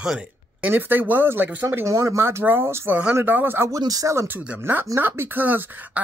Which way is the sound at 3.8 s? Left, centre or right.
Right.